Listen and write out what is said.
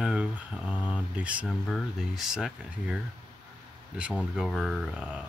December the 2nd here. Just wanted to go over